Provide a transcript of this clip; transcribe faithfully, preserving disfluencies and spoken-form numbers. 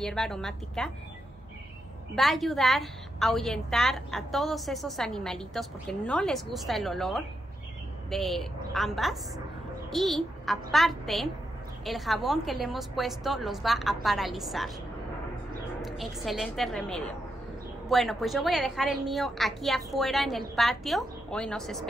Hierba aromática va a ayudar a ahuyentar a todos esos animalitos porque no les gusta el olor de ambas, y aparte el jabón que le hemos puesto los va a paralizar. Excelente remedio. Bueno, pues yo voy a dejar el mío aquí afuera en el patio. Hoy nos espera.